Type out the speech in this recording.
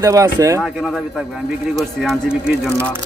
দাবা আছে? না, কেন দাবি থাকবে? আমি বিক্রি করছি, আনছি বিক্রির জন্য।